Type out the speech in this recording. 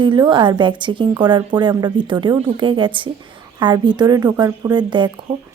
আর bag checking করার পরে আমরা ভিতরেও ঢুকে গেছি। আর ভিতরে ঢোকার পরে দেখো।